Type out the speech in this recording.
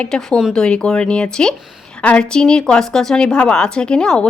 একটা ফোম তৈরি করে নিয়েছি। আর চিনির কচকচানি ভাব আছে কিনা।